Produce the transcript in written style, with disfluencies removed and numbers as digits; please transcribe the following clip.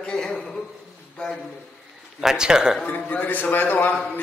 के हैं बैग में। अच्छा। इतनी सफाई तो वहाँ।